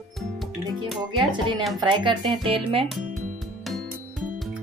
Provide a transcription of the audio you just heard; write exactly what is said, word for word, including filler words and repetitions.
देखिए हो गया। चलिए इन्हें हम फ्राई करते हैं तेल में।